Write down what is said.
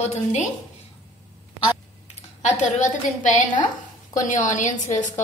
అవుతుంది. ఆ తర్వాత దీనిపైన కొన్ని ఆనియన్స్ వేసుకోవాలి.